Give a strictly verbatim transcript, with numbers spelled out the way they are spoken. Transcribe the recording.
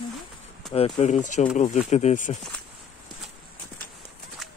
Ayaklarınız çamur olacak değilse.